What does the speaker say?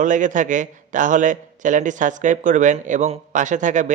লেগে থাকে তাহলে চ্যানেলটি সাবস্ক্রাইব করবেন এবং পাশে থাকা।